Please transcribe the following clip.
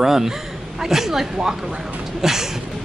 Run. I can like walk around.